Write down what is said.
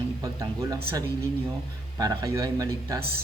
Ipagtanggol ang sarili niyo para kayo ay maligtas.